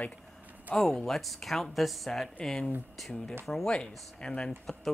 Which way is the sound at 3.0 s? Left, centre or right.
Centre.